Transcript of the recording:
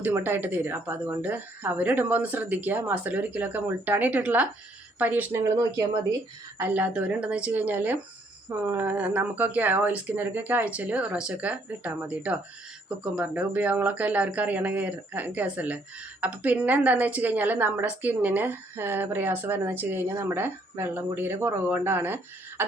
ബുദ്ധിമുട്ടായിട്ട് തീരും. അപ്പോൾ അതുകൊണ്ട് അവരിടുമ്പോൾ ഒന്ന് ശ്രദ്ധിക്കുക. മാസത്തിലൊരിക്കലൊക്കെ മുൾട്ടാണി ഇട്ടിട്ടുള്ള പരീക്ഷണങ്ങൾ നോക്കിയാൽ മതി. അല്ലാത്തവരുണ്ടെന്ന് വെച്ച് കഴിഞ്ഞാൽ നമുക്കൊക്കെ ഓയിൽ സ്കിന്നർക്കൊക്കെ ആഴ്ചയിൽ ഒരു പ്രാവശ്യമൊക്കെ ഇട്ടാൽ മതി കേട്ടോ. കുക്കുംബറിന്റെ ഉപയോഗങ്ങളൊക്കെ എല്ലാവർക്കും അറിയണ കേസല്ലേ. അപ്പോൾ പിന്നെ എന്താണെന്ന് വെച്ച് കഴിഞ്ഞാൽ നമ്മുടെ സ്കിന്നിന് പ്രയാസം വരുന്നത് വെച്ച് കഴിഞ്ഞാൽ നമ്മുടെ വെള്ളം കുടിയുടെ കുറവ് കൊണ്ടാണ്.